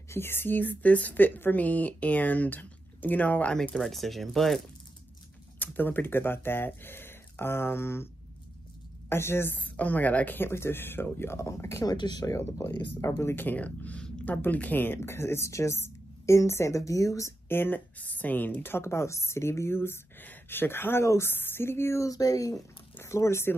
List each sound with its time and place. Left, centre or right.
0.1 s speech: left
3.7 s speech: centre
5.6 s speech: left
9.1 s speech: left
9.6 s speech: left
11.3 s speech: left
11.8 s speech: left
12.5 s speech: left
13.5 s speech: left
17.5 s speech: left
22.0 s speech: left
23.0 s speech: left